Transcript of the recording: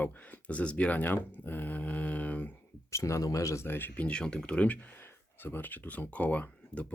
Ze zbierania na numerze, zdaje się, 50 którymś. Zobaczcie, tu są koła do